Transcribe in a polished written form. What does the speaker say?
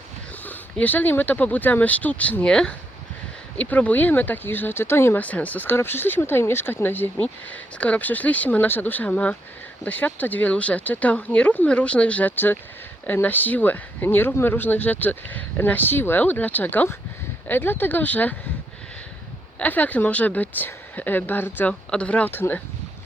Jeżeli my to pobudzamy sztucznie i próbujemy takich rzeczy, to nie ma sensu. Skoro przyszliśmy tutaj mieszkać na ziemi, skoro przyszliśmy, nasza dusza ma doświadczać wielu rzeczy, to nie róbmy różnych rzeczy na siłę. Nie róbmy różnych rzeczy na siłę. Dlaczego? Dlatego, że efekt może być bardzo odwrotny.